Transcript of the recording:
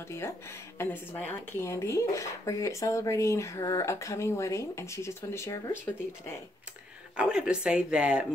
Diva, and this is my Aunt Candye. We're celebrating her upcoming wedding, and she just wanted to share a verse with you today. I would have to say that